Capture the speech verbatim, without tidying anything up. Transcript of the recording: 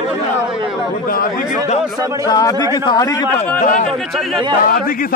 वो दादी की दादी की साड़ी की दादी की।